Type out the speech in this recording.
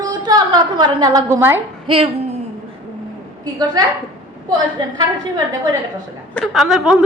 চল তোমার নেলা ঘুমাই হে কি করছে, খাটের শিবার দিয়ে পড়ে গেছে। আপনার বন্ধু।